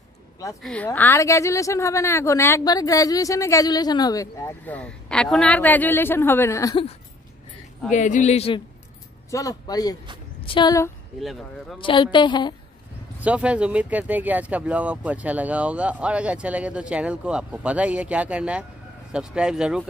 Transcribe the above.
Class 2। আর graduation হবে না এখন, একবারে গ্র্যাজুয়েশনে গ্র্যাজুয়েশন হবে। একদম। এখন আর গ্র্যাজুয়েশন হবে না, গ্র্যাজুয়েশন। চলো বাড়ি যাই। চলো। 11। चलते हैं। सो फ्रेंड्स, उम्मीद करते हैं कि आज का ब्लॉग आपको अच्छा लगा होगा, और अगर अच्छा लगे तो चैनल को आपको पता ही है क्या करना है, सब्सक्राइब ज़रूर।